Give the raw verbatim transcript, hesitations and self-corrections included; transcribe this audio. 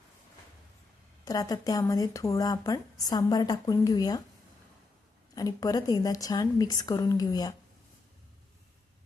तर आता त्यामध्ये थोडा आपण सांबार टाकून घेऊया आणि परत एकदा छान मिक्स करून घेऊया.